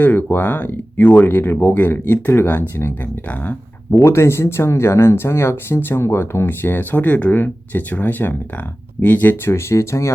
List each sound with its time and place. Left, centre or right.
0.0 s speech: left
4.0 s speech: left
9.4 s speech: left